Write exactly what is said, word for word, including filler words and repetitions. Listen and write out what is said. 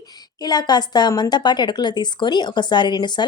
ఇలా కాస్త మందపాటి అడుగులో తీసుకొని ఒకసారి రెండుసార్లు.